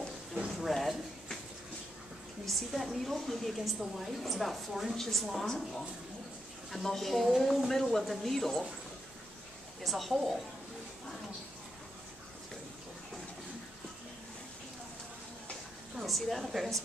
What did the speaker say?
And thread. Can you see that needle? Maybe against the white? It's about 4 inches long. And the whole middle of the needle is a hole. You see that up against